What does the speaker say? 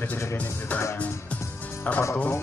Очередные свидания. А потом.